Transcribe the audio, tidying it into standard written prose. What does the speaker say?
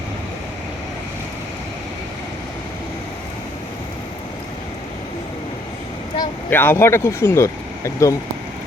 এই আবহাওয়াটা খুব সুন্দর একদম।